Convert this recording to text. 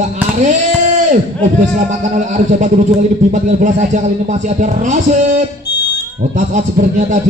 Arif. Oh, bisa diselamatkan oleh Arif. Coba menuju kali ini Bima tinggal bola saja. Kali ini masih ada Rashid. Oh, touch out sepertinya tadi.